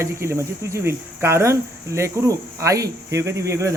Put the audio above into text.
केली म्हणजे तुझी होईल. कारण लेकरू आई हे कधी वेगळं.